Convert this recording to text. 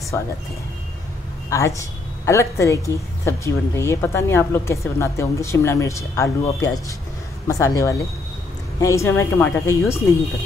स्वागत है। आज अलग तरह की सब्जी बन रही है, पता नहीं आप लोग कैसे बनाते होंगे। शिमला मिर्च, आलू और प्याज मसाले वाले हैं। इसमें मैं टमाटर का यूज़ नहीं करती।